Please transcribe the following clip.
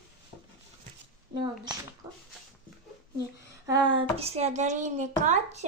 Мілана Шийко. Ні. Після Даріни Катя.